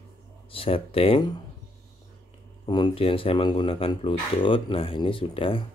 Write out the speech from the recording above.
Setting, kemudian saya menggunakan Bluetooth. Nah, ini sudah.